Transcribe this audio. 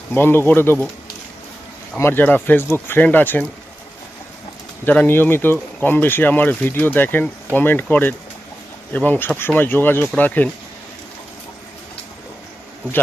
বন্ধ করে দেবো। আমার যারা ফেসবুক ফ্রেন্ড আছেন, যারা নিয়মিত কম বেশি আমার ভিডিও দেখেন, কমেন্ট করেন এবং সবসময় যোগাযোগ রাখেন।